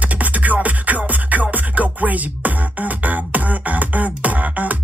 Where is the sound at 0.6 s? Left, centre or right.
Right.